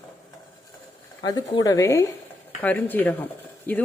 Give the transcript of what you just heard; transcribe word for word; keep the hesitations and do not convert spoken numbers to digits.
அது கூடவே கருஞ்சீரகம். இது.